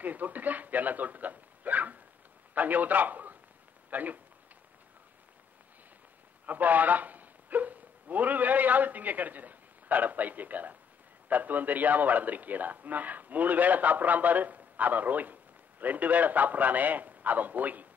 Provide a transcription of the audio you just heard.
தொட்டுக்க என்ன தொட்டுக்க? தண்ணி ஊத்துறா, தண்ணி. அப்பாடா, ஒரு வேளையாவது திங்க கிடைச்சது. அட பைத்தியக்காரா, தத்துவம் தெரியாம வளர்ந்திருக்கியடா. 3 வேளை சாப்பிடுறான் பாரு, அவன் ரோகி. 2 வேளை சாப்பிடுறானே அவன் போகி.